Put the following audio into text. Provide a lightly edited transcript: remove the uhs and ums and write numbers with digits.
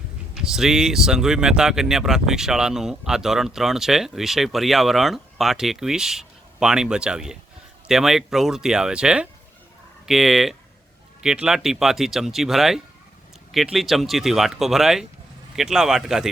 શ્રી સંઘવી મહેતા કન્યા પ્રાથમિક શાળાનું આ ધોરણ 3 છે. વિષય પર્યાવરણ, પાઠ 21, પાણી બચાવીએ. તેમાં એક પ્રવૃત્તિ આવે છે કે કેટલા ટીપાથી ચમચી ભરાય, કેટલી ચમચીથી વાટકો ભરાય, કેટલા વાટકાથી.